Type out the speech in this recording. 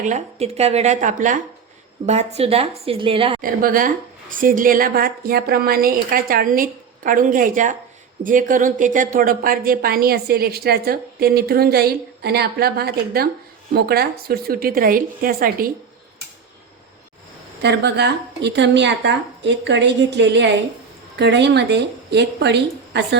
लागला तितक्या वेळात आपला भातसुद्धा शिजलेला. तर बघा, शिजलेला भात ह्याप्रमाणे एका चाळणीत काढून घ्यायचा, जे करून त्याच्यात थोडंफार जे पाणी असेल एक्स्ट्राचं ते निथरून जाईल आणि आपला भात एकदम मोकळा सुटसुटीत राहील त्यासाठी. तर बघा, इथं मी आता एक कढई घेतलेली आहे. कढईमध्ये एक पळी असं.